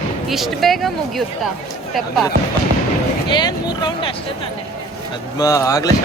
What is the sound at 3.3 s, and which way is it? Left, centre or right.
Speech, centre.